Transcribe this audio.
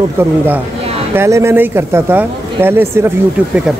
करूँगा। पहले मैं नहीं करता था, पहले सिर्फ यूट्यूब पे करता।